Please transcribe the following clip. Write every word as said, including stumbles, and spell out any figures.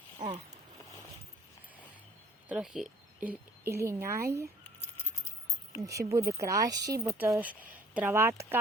О. Трохи і- і ліняє. Він ще буде кращий, бо то ж трава така.